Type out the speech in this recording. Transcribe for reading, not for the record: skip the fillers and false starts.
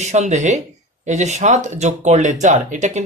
নিঃসন্দেহে এই যে 7 যোগ করলে 4, এটা কিন্তু।